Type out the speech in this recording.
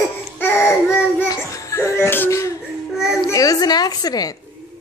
It was an accident.